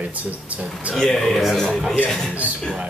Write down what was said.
To Yeah, absolutely, yeah.